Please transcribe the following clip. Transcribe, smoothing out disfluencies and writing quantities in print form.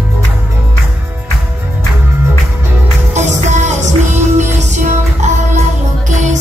Esta es mi misión, hablar lo que